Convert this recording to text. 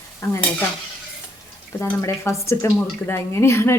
അങ്ങനെ കേട്ടോ. അപ്പോൾ ഇതാ നമ്മുടെ ഫസ്റ്റത്തെ മുറുക്ക് ഇതാ ഇങ്ങനെയാണ്.